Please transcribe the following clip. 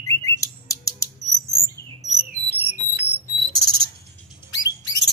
(no speech)